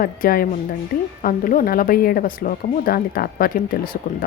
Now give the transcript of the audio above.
అధ్యాయం ఉందండి. అందులో 47వ శ్లోకము, దాని తాత్పర్యం తెలుసుకుందాం.